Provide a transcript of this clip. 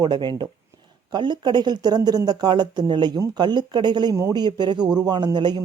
போட வேண்டும். கள்ளுக்கடைகள் திறந்திருந்த காலத்து நிலையும் கள்ளுக்கடைகளை மூடிய பிறகு உருவான நிலையும்.